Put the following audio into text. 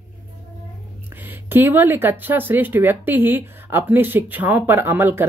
केवल एक अच्छा श्रेष्ठ व्यक्ति ही अपनी शिक्षाओं पर अमल कर।